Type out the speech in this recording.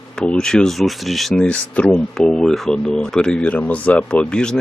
Получив зустрічний струм по виходу. Перевіримо запобіжник.